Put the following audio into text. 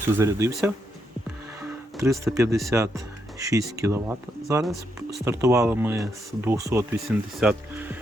Зарядився. 356 кВт зараз. Стартували ми з 280.